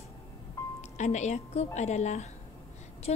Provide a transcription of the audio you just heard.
Anak Yakub adalah.